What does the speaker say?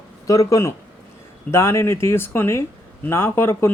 దొరుకును. దానిని తీసుకొని నా కొరకు.